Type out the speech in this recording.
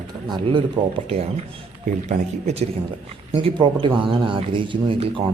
നല്ലൊരു പ്രോപ്പർട്ടിയാണ് വിൽപ്പനയ്ക്ക് വെച്ചിരിക്കുന്നത്. നിങ്ങൾക്ക് ഈ പ്രോപ്പർട്ടി വാങ്ങാൻ ആഗ്രഹിക്കുന്നു എങ്കിൽ.